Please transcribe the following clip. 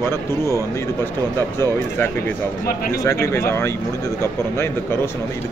வர துருவை வந்து இது ஃபஸ்ட்டு வந்து அப்சர்வ் ஆகி இது சாக்ரிஃபைஸ் ஆகும் சார். இது சாக்ரிஃபைஸ் ஆகி முடிஞ்சதுக்கப்புறம் தான் இந்த கரோஷன் வந்து இது.